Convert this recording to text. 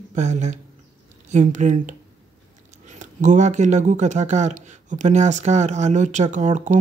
पहल है। इम्प्रिंट। गोवा के लघु कथाकार, उपन्यासकार, आलोचक और।